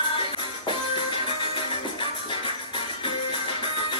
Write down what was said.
(no speech)